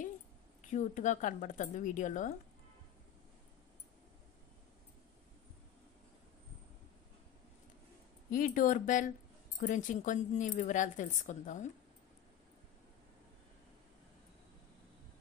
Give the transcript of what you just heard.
క్యూట్గా కనబడుతుంది వీడియోలో. ఈ డోర్ బెల్ గురించి ఇంకొన్ని వివరాలు తెలుసుకుందాం.